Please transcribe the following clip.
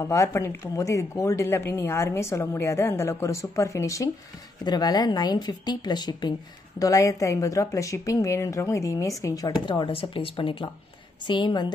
வேர் பண்ணிட்டு போகும்போது இது கோல்டு இல்லை அப்படின்னு யாருமே சொல்ல முடியாது. அந்தளவுக்கு ஒரு சூப்பர் ஃபினிஷிங். இதோட விலை 950 ப்ளஸ் ஷிப்பிங், 950 ரூபா ப்ளஸ் ஷிப்பிங். வேணுன்றவங்க இதையுமே ஸ்க்ரீன்ஷாட் எடுத்துகிட்டு ஆர்டர்ஸை ப்ளேஸ் பண்ணிக்கலாம். சேம் வந்து.